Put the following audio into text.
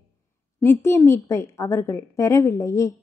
நித்திய மீட்பை அவர்கள் பெறவில்லையே.